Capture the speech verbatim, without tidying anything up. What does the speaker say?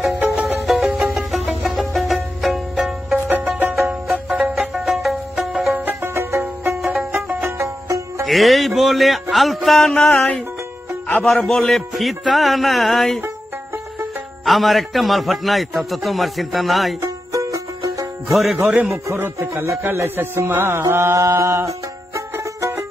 এই বলে আলতা নাই, আবার বলে ফিতা নাই, আমার একটা মালফাট নাই, তা তো তোমার চিন্তা নাই। ঘরে ঘরে মুখরতে কালা কালা চশমা।